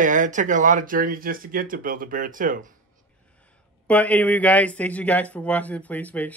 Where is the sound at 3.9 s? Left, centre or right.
Centre.